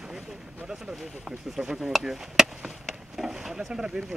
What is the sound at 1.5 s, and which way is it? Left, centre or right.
Speech, centre.